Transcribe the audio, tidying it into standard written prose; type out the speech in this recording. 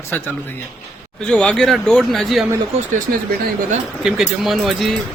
વરસાદ ચાલુ થઈ જાય. તો જો વાગેરા 1:30 ને હજી અમે લોકો સ્ટેશને જ બેઠા અહીં બધા, કેમ કે જમવાનું હજી.